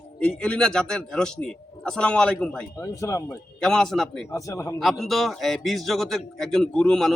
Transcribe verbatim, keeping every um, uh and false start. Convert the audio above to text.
এই এলিনা জাতের ঢেঁড়স নিয়ে। আসসালামু আলাইকুম ভাই। ওয়ালাইকুম সালাম ভাই। কেমন আছেন আপনি? আছি আলহামদুলিল্লাহ। আপনি তো এ, বীজ জগতে একজন গুরু মানুষ।